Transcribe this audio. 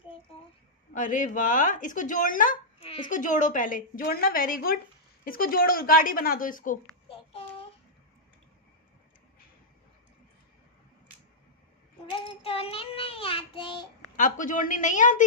अरे वाह, इसको जोड़ना, इसको जोड़ो पहले, जोड़ना, वेरी गुड। इसको जोड़ो, गाड़ी बना दो इसको। नहीं आते। आपको जोड़नी नहीं आती?